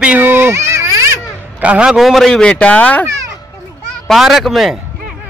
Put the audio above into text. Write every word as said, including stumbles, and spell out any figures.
पीहू कहाँ घूम रही बेटा? पार्क में।